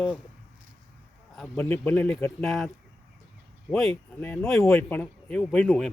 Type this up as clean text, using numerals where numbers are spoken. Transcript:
આ બનેલી ઘટના હોય અને નોય હોય, પણ એવું બન્યું એમ.